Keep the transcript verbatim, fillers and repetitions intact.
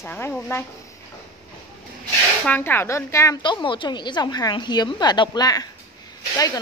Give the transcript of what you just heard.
Sáng ngày hôm nay. Hoàng thảo đơn cam, top một trong những cái dòng hàng hiếm và độc lạ. Cây của